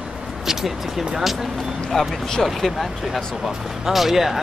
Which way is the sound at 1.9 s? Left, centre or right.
Centre.